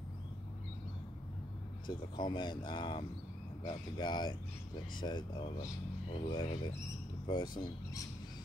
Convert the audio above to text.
To the comment about the guy that said, or whoever the person.